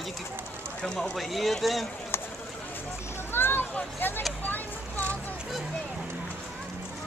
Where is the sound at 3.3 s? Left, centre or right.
Left.